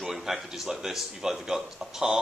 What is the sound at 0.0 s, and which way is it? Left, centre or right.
Speech, centre.